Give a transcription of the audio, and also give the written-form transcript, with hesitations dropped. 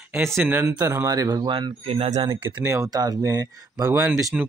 ऐसे निरंतर हमारे भगवान के ना जाने कितने अवतार हुए हैं। भगवान विष्णु।